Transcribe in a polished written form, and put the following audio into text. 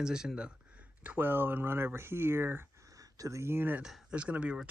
Transition to 12 and run over here to the unit. There's going to be a